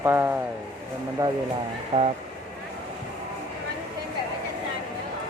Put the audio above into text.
ไป มันได้เวลาครับ มันเป็นแบบอาจารย์อย่างเงี้ยเหรอ?